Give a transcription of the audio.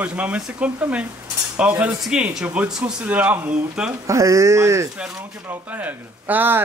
Hoje, mas amanhã você come também. Ó, vou fazer o seguinte, eu vou desconsiderar a multa. Aê! Mas espero não quebrar outra regra. Ah,